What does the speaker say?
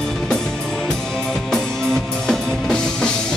(no speech)